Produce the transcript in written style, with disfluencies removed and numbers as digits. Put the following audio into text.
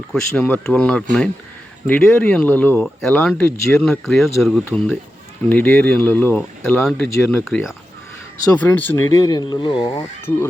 Question number 1209, నిడేరియన్లలో ఎలాంటి జీర్ణక్రియ జరుగుతుంది? నిడేరియన్లలో ఎలాంటి జీర్ణక్రియ? So friends, నిడేరియన్లలో